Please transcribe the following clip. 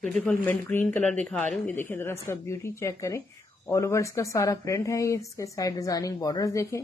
Beautiful mint green colour दिखा रही हूँ। ये देखिए जरा इसका ब्यूटी चेक करें। ऑल ओवर इसका सारा प्रिंट है। ये इसके side designing borders देखें।